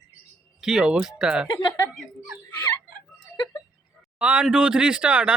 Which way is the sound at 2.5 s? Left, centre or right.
Left.